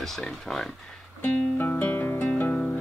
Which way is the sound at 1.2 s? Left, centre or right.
Left.